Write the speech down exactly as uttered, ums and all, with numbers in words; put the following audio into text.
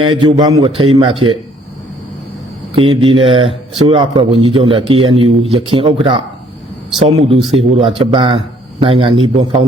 ကြိုးပမ်းမှုအထိမ်းအမှတ်ဖြစ်ကရင်ပြည်နယ်အစိုးရအဖွဲ့ဝန်ကြီးချုပ်နဲ့ K N U ယခင်ဥက္ကဋ္ဌစောမူတူးစေဖိုးတော်ဂျပန်နိုင်ငံနီပွန်ဖောင်။